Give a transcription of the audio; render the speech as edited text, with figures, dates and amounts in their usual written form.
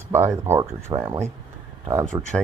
By the Partridge Family. Times were changing.